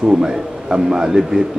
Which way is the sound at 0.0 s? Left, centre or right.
Centre.